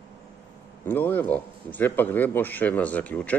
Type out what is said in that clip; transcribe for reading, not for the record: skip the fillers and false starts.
No evo, zdaj pa gremo še na zaključek.